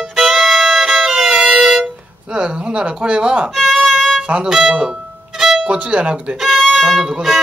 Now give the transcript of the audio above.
だからほんならこれは3度と5度、こっちじゃなくて3度と5度。